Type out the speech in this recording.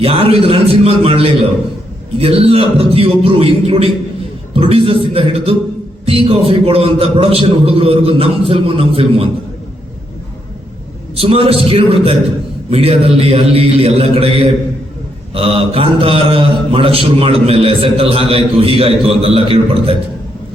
ಯಾರು ಇದು ನನ್ನ ಸಿನಿಮಾಗೆ ಮಾಡಲೇ ಇಲ್ಲ ಅವರು. ಇದೆಲ್ಲ ಪ್ರತಿಯೊಬ್ಬರು, ಇನ್ಕ್ಲೂಡಿಂಗ್ ಪ್ರೊಡ್ಯೂಸರ್ಸ್ ಇಂದ ಹಿಡಿದು ಟೀ ಕಾಫಿ ಕೊಡುವಂತ ಪ್ರೊಡಕ್ಷನ್ ಹುಡುಗರವರೆಗೂ ನಮ್ ಫಿಲ್ಮು, ನಮ್ ಫಿಲ್ಮು ಅಂತ ಸುಮಾರಷ್ಟು ಕೇಳ್ಬಿಡ್ತಾ ಇತ್ತು ಮೀಡಿಯಾದಲ್ಲಿ, ಅಲ್ಲಿ ಇಲ್ಲಿ ಎಲ್ಲ ಕಡೆಗೆ. ಕಾಂತಾರ ಮಾಡಕ್ ಶುರು ಮಾಡಿದ್ಮೇಲೆ ಸೆಟ್ಟಲ್ ಹಾಗಾಯ್ತು, ಹೀಗಾಯ್ತು ಅಂತೆಲ್ಲ ಕೇಳ್ಪಡ್ತಾ ಇತ್ತು.